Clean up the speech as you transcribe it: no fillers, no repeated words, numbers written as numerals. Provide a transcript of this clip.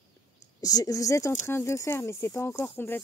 Vous êtes en train de le faire, mais c'est pas encore complètement.